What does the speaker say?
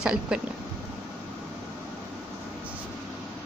Liquid.